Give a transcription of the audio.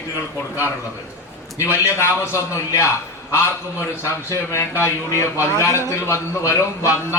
കൊടുക്കാറുള്ളത്. ഇനി വലിയ താമസമൊന്നുമില്ല, ആർക്കും ഒരു സംശയം വേണ്ട. UDF അധികാരത്തിൽ വന്ന് വരും. വന്ന.